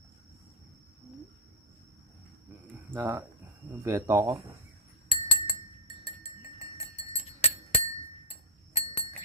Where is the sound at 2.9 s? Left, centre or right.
Centre.